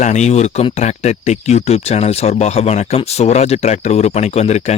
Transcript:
அனைவருக்கும் tractor tech YouTube channel சார்பாக வணக்கம். சுவராஜ் டிராக்டர் விற்பனைக்கு வந்திருக்காங்க.